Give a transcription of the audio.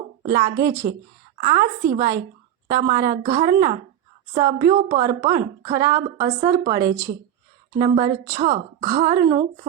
લાગે છે. આ સિવાય તમારા ઘરના સભ્યો પર પણ ખરાબ અસર પડે છે. નંબર 6, ઘરનું.